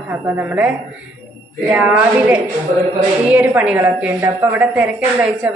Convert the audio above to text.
അപ്പോൾ നമ്മുടെ രാവിലെ ഈ ഒരു പണികളൊക്കെ ഉണ്ട്. അപ്പോൾ ഇവിടെ തിരക്കെന്താ വെച്ചാൽ